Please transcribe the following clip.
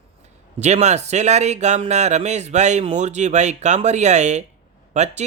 જેમાં સેલારી ગામના રમેશભાઈ મુરજીભાઈ કાંબરિયાએ 25.